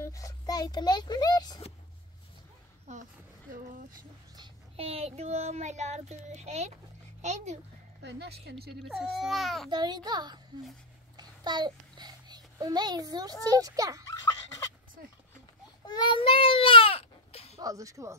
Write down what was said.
دایتنش منش. یواش. هی دو ملاردو هی هی دو. نشکنی شدی به چه؟ دایدا. بل اومه زور چیش کرد. بازش که باز.